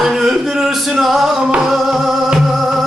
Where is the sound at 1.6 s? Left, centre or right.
Centre.